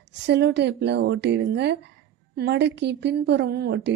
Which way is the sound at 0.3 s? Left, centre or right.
Right.